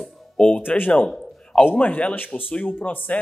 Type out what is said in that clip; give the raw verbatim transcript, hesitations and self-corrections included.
Outras não. Algumas delas possuem o processo